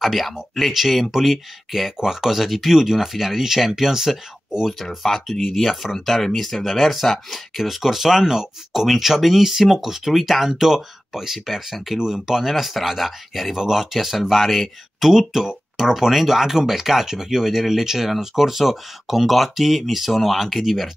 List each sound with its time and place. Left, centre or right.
0.0 s speech: centre
4.8 s speech: centre
12.0 s speech: centre
13.9 s speech: centre